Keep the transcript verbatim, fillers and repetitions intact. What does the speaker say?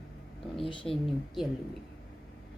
ตรงนี้ใช้นิ้วเกลี่ยเลย